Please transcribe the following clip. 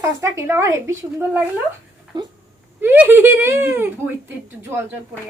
সসটা খেলে আমার হেভি সুন্দর লাগলো। বইতে একটু জল জল পড়ে।